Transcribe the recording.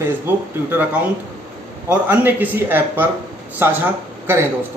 Facebook, Twitter account और अन्य किसी ऐप पर साझा करें दोस्तों।